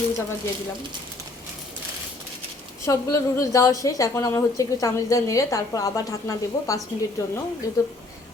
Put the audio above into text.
Noodles আমরা দিয়ে দিলাম। সবগুলো নুডলস দেওয়া শেষ। এখন আমরা হচ্ছে একটু চামচ দিয়ে নেড়ে তারপর আবার ঢাকনা দেবো 5 মিনিটের জন্য, যেহেতু।